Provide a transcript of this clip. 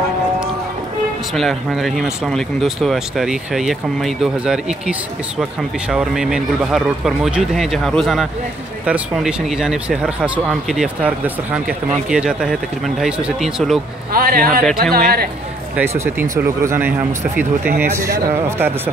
बिस्मिल्लाहिर्रहमानिर्रहीम। अस्सलाम वालेकुम दोस्तों, आज तारीख़ है 1 मई 2021। इस वक्त हम पेशावर में मेन गुलबहार रोड पर मौजूद हैं, जहां रोज़ाना तर्ज फाउंडेशन की जानिब से हर ख़ास व आम के लिए अफ्तार दस्तरखान का अहतमाम किया जाता है। तकरीबन 250 से 300 लोग यहाँ बैठे हुए हैं। 250 से 300 लोग रोज़ाना यहाँ मुस्तफ़ीद होते हैं इस अफ्तार।